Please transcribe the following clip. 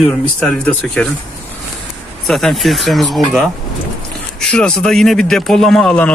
İster vida sökerim. Zaten filtremiz burada. Şurası da yine bir depolama alanı.